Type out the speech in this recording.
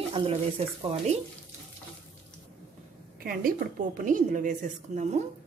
అందులో వేసేసుకోవాలి. ఓకే అండి, ఇప్పుడు పోపుని ఇందులో వేసేసుకుందాము.